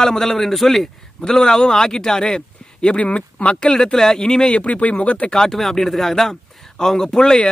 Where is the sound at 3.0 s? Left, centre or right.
Left.